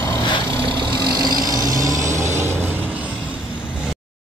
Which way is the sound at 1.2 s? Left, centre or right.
Right.